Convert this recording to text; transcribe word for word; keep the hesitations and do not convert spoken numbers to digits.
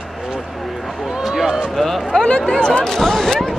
Oh, look, there's one. Oh, look.